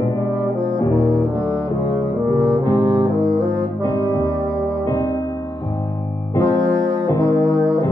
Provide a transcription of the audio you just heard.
(no speech)